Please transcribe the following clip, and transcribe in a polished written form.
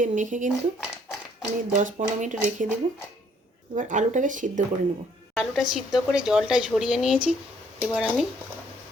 মেখে কিন্তু আমি 10-15 মিনিট রেখে দেব। এবার আলুটাকে সিদ্ধ করে নেব। আলুটা সিদ্ধ করে জলটা ঝরিয়ে নিয়েছি। এবার আমি